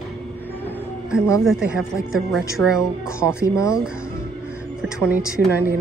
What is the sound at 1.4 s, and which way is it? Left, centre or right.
A woman's voice, centre.